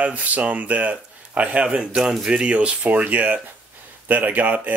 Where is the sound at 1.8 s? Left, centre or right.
Centre.